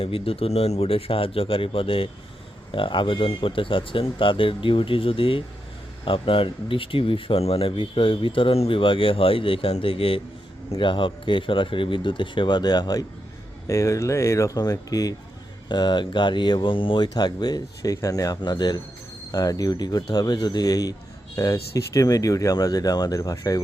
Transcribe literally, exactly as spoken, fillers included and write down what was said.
বিদ্যুৎ উন্নয়ন বোর্ডের সাহায্যকারী পদে আবেদন করতে চাচ্ছেন, তাদের ডিউটি যদি আপনার ডিস্ট্রিবিউশন মানে বিক্রয় বিতরণ বিভাগে হয়, যেখান থেকে গ্রাহককে সরাসরি বিদ্যুতের সেবা দেওয়া হয়, এই হলে এইরকম একটি গাড়ি এবং মই থাকবে, সেইখানে আপনাদের ডিউটি করতে হবে। যদি এই সিস্টেমে ডিউটি, আমরা যেটা আমাদের ভাষায়।